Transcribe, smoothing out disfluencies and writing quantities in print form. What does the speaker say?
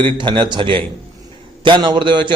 ठाण्यात झाली आहे. त्या नवरदेवाचे.